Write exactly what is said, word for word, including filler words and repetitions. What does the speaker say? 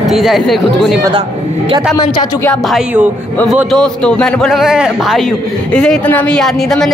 चीज़ ऐसे खुद को नहीं पता। क्या था मन चाचू कि आप भाई हो, वो दोस्त हो, मैंने बोला मैं भाई हूँ, इसे इतना भी याद नहीं था। मैंने।